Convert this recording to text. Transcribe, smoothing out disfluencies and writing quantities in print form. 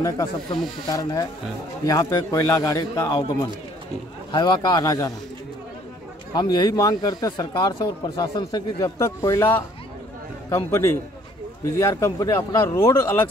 होने का सबसे मुख्य कारण है यहाँ पे कोयला गाड़ी का आवागमन, हाईवा का आना जाना। हम यही मांग करते हैं सरकार से और प्रशासन से कि जब तक कोयला company, PGR company अपना रोड अलग।